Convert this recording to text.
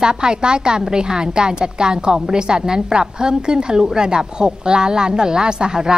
ทรัพย์ภายใต้การบริหารการจัดการของบริษัทนั้นปรับเพิ่มขึ้นทะลุระดับ 6 ล้านล้านดอลลาร์สหรัฐ.